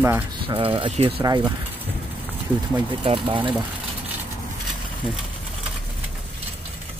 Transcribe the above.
បាទអធិស្ឋានបាទគឺថ្មីពេកតបានហើយបាទ។